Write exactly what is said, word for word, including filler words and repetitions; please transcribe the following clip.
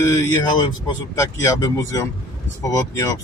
Jechałem w sposób taki, aby móc ją swobodnie